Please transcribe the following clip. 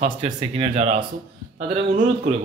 First year, second year যারা আসো, তাদের আমি অনুরোধ করে।